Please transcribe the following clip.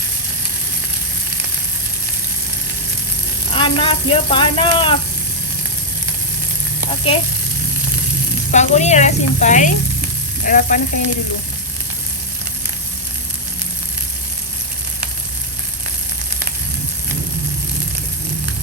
Panas ya, panas. Okey. Separuh ni Rara simpan. Rara panaskan ini dulu.